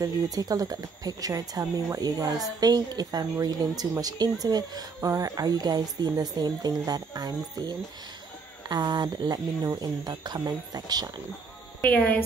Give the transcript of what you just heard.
Of you take a look at the picture, tell me what you guys think, if I'm reading too much into it, or are you guys seeing the same thing that I'm seeing? And let me know in the comment section. Hey guys,